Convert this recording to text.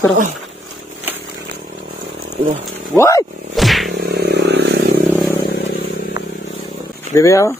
Tara. Why? Bebe ah.